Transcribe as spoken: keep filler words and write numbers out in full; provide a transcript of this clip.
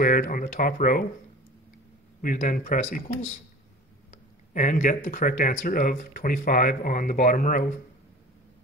On the top row. We then press equals and get the correct answer of twenty-five on the bottom row.